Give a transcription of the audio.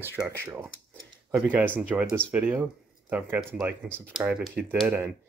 Structural. Hope you guys enjoyed this video. Don't forget to like and subscribe if you did, and